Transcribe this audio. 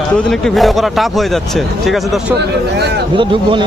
তো ওই জন্য একটু ভিডিও করা টাফ হয়ে যাচ্ছে। ঠিক আছে দর্শক, ভিতর ঢুকবো।